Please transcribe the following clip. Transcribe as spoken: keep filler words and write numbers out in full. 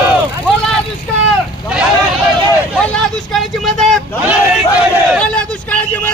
ओला दुष्काळ, ओला दुष्काळाची मदत, ओला दुष्काळाची मदत.